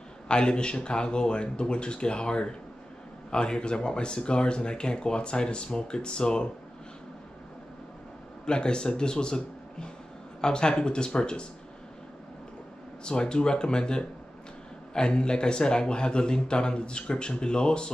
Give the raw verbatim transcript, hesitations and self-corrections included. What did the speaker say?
I live in Chicago and the winters get hard out here because I want my cigars and I can't go outside and smoke it. So like I said, this was a, I was happy with this purchase. So I do recommend it. And like I said, I will have the link down in the description below. So